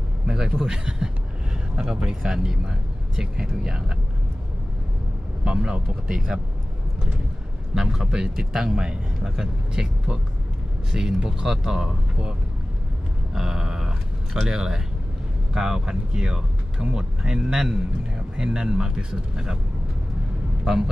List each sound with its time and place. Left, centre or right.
0.3 s a man's voice: right
5.4 s speech: right
7.7 s a man's voice: centre
20.6 s speech: centre